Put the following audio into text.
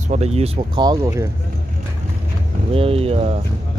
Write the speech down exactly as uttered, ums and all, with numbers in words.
That's what they use for cargo here. Very uh,